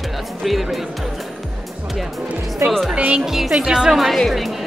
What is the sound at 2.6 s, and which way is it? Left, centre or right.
Speech, right.